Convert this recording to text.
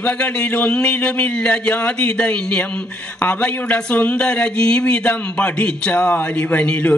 ഇവകളിലൊന്നിലുമില്ല ജാതി ദൈന്യം. അവയുടെ സുന്ദര ജീവിതം പഠിച്ചാൽ ഇവനിലൊരു.